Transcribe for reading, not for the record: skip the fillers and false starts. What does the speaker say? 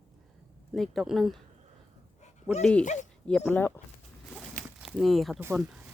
นี่อีกดอกหนึ่ง บุดดี้เหยียบมาแล้ว นี่ค่ะทุกคน